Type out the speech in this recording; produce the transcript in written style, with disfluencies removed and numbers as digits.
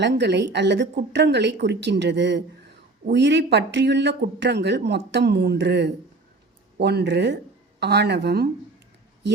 மலங்களை அல்லது குற்றங்களை குறிக்கின்றது. உயிரைப் பற்றியுள்ள குற்றங்கள் மொத்தம் மூன்று. 1. ஆணவம்.